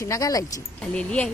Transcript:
घालायची आलेली आहे.